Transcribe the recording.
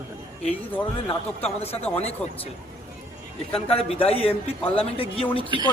এই ধরনের নাটক তো আমাদের সাথে অনেক হচ্ছে। এখানকার বিদায়ী এমপি পার্লামেন্টে গিয়ে উনি কি